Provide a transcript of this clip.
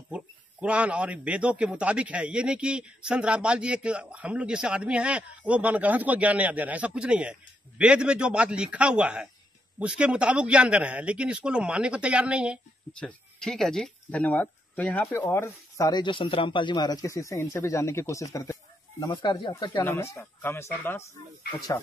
कुरान और वेदों के मुताबिक है। ये नहीं कि संत रामपाल जी एक हम लोग जैसे आदमी हैं वो मनगढ़ंत को ज्ञान नहीं दे रहा है, ऐसा कुछ नहीं है। वेद में जो बात लिखा हुआ है उसके मुताबिक ज्ञान दे रहे हैं, लेकिन इसको लोग मानने को तैयार नहीं है। अच्छा ठीक है जी, धन्यवाद। तो यहाँ पे और सारे जो संत रामपाल जी महाराज के शिष्य हैं, इनसे भी जानने की कोशिश करते हैं। नमस्कार जी, आपका क्या नाम है? नमस्कार, कामेश्वर दास। अच्छा।